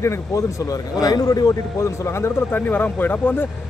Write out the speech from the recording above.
எனக்கு போதுன்னு சொல்லுவாருங்க. ஒரு 500 அடி ஓட்டிட்டு போதுன்னு சொல்லுவாங்க. அந்த இடத்துல தண்ணி வராமல் போயிடும். அப்போ வந்து